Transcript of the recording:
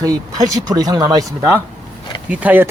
거의 80% 이상 남아 있습니다. 위 타이어.